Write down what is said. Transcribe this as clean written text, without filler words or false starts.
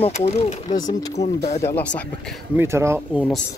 نقولوا لازم تكون بعد على صاحبك متر ونص.